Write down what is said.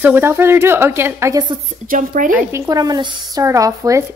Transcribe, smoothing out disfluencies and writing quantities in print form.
So without further ado, I guess let's jump right in. I think what I'm going to start off with